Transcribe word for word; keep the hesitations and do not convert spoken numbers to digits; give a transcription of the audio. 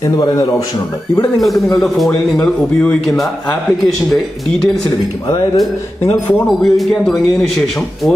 എന്ന് പറയുന്ന ഒരു ഓപ്ഷൻ ഉണ്ട്. ഇവിടെ നിങ്ങൾക്ക് നിങ്ങളുടെ ഫോണിൽ നിങ്ങൾ ഉപയോഗിക്കുന്ന ആപ്ലിക്കേഷന്റെ ഡീറ്റെയിൽസ് ലഭിക്കും. അതായത് നിങ്ങൾ ഫോൺ ഉപയോഗിക്കാൻ തുടങ്ങിയതിനു ശേഷം.